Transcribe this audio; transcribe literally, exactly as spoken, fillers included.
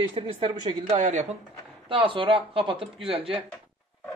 Değiştirin, ister bu şekilde ayar yapın. Daha sonra kapatıp güzelce.